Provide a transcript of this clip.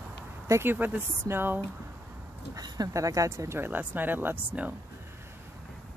Thank you for the snow that I got to enjoy last night. I love snow.